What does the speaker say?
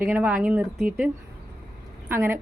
ഇങ്ങനെ വാങ്ങി നിർത്തിയിട്ട് അങ്ങനെ.